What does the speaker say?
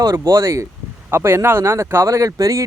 ஒரு போதை. அப்போ என்ன ஆகுதுன்னா அந்த கவலைகள் பெருகி.